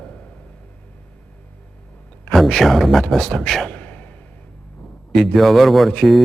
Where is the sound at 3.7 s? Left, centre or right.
Left.